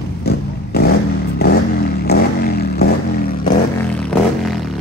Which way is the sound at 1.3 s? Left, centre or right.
Left.